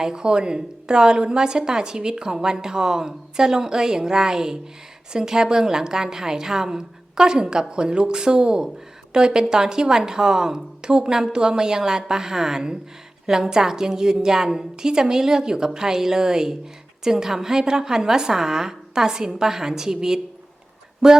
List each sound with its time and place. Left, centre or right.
0.0 s a woman's voice: centre